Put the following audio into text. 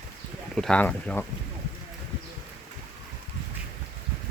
ดูทางอ่ะพี่น้อง